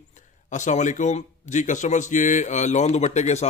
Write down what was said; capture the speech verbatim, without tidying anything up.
अस्सलाम वालेकुम जी कस्टमर्स, ये लॉन दुपट्टे के साथ।